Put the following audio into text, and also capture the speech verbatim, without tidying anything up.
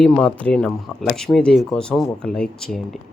మాత్రే నమః. లక్ష్మీదేవి కోసం ఒక లైక్ చేయండి.